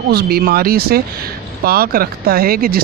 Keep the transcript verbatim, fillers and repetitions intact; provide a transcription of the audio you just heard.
उस बीमारी से पाक रखता है कि जिस।